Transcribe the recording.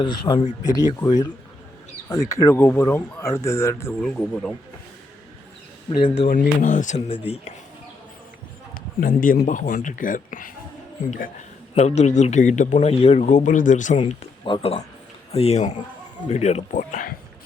சுவாமி பெரிய கோயில், அது கீழே கோபுரம், அடுத்தது ஒரு கோபுரம். இப்படி வந்து வன்மீகநாதர் சன்னதி, நந்தியம் பகவான் இருக்கார். இங்கே ரௌத்ர துர்க்கை கிட்ட போனால் 7 கோபுர தரிசனம் பார்க்கலாம். அதையும் வீடியோவில் போடுறேன்.